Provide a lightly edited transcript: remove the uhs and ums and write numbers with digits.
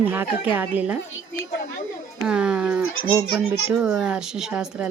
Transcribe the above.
ಹಾಕೋಕ್ಕೆ ಆಗಲಿಲ್ಲ. ಹೋಗಿ ಬಂದುಬಿಟ್ಟು ಅರ್ಶಿನ ಶಾಸ್ತ್ರ.